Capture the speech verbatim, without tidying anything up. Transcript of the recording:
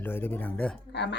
รวยเด้อพี่น้องเด้อ ค่ะมา